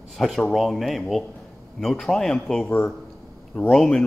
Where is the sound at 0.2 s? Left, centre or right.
Centre.